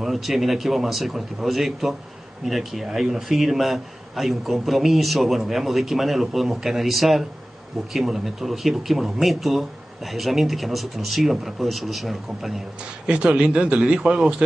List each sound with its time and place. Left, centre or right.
0.0 s a man's voice: centre
13.0 s speech: centre